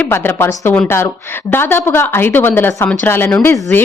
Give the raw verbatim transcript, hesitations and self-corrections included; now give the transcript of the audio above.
భద్రపరుస్తూ ఉంటారు. దాదాపుగా ఐదు వందల సంవత్సరాల నుండి.